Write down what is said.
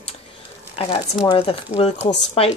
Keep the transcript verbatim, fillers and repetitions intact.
I got some more of the really cool spike.